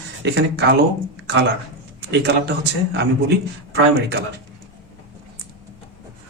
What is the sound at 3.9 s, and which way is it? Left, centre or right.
Speech, right.